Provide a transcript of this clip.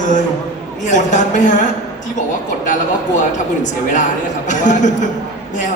เลย เนี่ย กดดันไหมฮะ ที่บอกว่ากดดันแล้วก็กลัวทำคนอื่นเสียเวลาเนี่ยครับเพราะว่า แนว